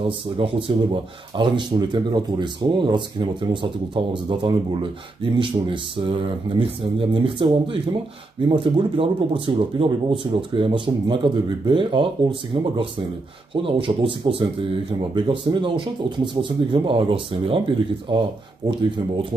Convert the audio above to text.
რაც განხორციელდება აღნიშნული ტემპერატურის, ხო, რაც იქნება თერმოსტატიკულ თავაკზე დატანებული იმ ნიშნულის მიღწევამდე, იქნება მიმართებული პირდაპირ პროპორციულად. პირდაპირ პროპორციულად ქვია იმას, რომ ნაკადები B, A ყოველთვის იქნება გახსნილი. ხო, დაუშვათ 20% იქნება B გახსნილი, დაუშვათ 80% იქნება A გახსნილი. ან პირიქით A პორტი იქნება.